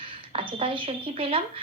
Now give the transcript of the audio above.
আচ্ছা, তাহলে সে কি পেলাম?